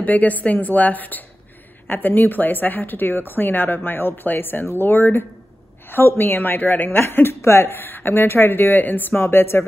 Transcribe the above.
The biggest things left at the new place. I have to do a clean out of my old place, and Lord help me, am I dreading that, but I'm gonna try to do it in small bits over.